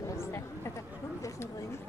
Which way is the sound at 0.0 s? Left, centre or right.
Left.